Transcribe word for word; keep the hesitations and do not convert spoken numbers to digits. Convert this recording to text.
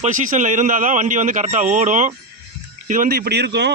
பொசிஷனில் இருந்தால் தான் வண்டி வந்து கரெக்டாக ஓடும். இது வந்து இப்படி இருக்கும்.